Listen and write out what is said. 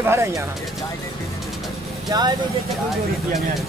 भरे यहाँ चाय नहीं देते कोई 2 रुपया में।